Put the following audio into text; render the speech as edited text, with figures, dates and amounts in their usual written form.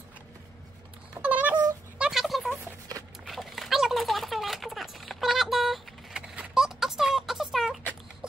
And then I got me a pack of pencils. I already opened them too, I put some in my pencil pouch. But I got the big extra, extra strong.